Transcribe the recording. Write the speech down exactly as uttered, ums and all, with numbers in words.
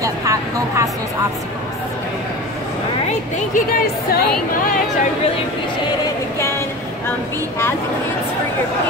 Get pa- go past those obstacles. All right, thank you guys so Thank much. I really appreciate it. Again, um, be advocates for your